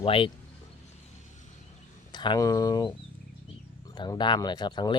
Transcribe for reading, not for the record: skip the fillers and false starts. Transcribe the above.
ไว้ ทั้งด้ามเลยครับทั้งเล่ม